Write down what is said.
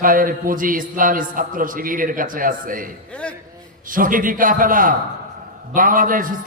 পুঁজি ইসলামী ছাত্র শিবিরের কাছে আছে। শহীদি কাফেলা বাংলাদেশ।